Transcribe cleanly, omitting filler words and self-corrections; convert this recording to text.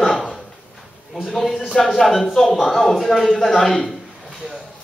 啊，50公斤是向下的重嘛，那我正向力就在哪里？